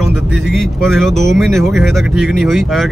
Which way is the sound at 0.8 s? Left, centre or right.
Centre.